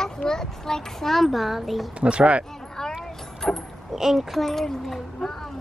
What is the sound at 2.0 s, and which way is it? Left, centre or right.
Speech, right.